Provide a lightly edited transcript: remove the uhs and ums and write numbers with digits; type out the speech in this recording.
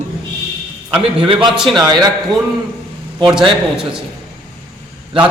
আমি ভেবে পাচ্ছি না এরা কোন পর্যায়ে পৌঁছেছে।